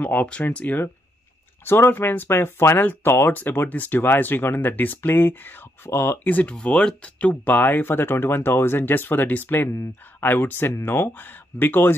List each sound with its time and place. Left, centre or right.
0.0 s speech: centre
1.6 s speech: left
6.1 s speech: left
6.5 s speech: centre; by 11.9 s left